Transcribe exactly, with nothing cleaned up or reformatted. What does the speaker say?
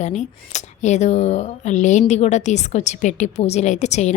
కానీ ఏదో లేనిది కూడా తీసుకొచ్చి పెట్టి పూజలు అయితే చేయను.